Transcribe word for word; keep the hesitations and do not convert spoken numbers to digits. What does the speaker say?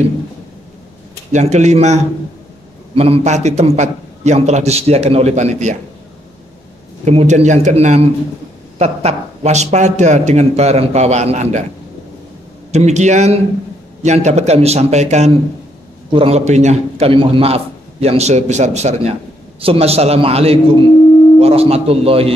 Yang kelima, menempati tempat yang telah disediakan oleh panitia. Kemudian yang keenam, tetap waspada dengan barang bawaan Anda. Demikian yang dapat kami sampaikan, kurang lebihnya kami mohon maaf yang sebesar-besarnya. Assalamualaikum warahmatullahi.